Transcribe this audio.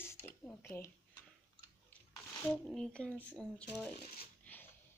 Okay. Hope you guys enjoy.